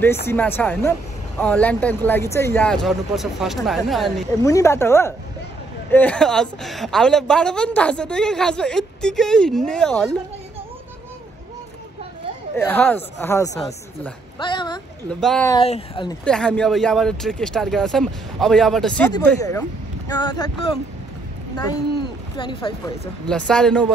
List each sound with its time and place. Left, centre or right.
0.3 s a woman's voice: centre
4.4 s a woman's voice: centre
12.5 s speech: centre
15.0 s a woman's voice: centre
15.5 s speech: left
16.3 s a woman's voice: centre
22.4 s speech: centre
23.2 s a woman's voice: centre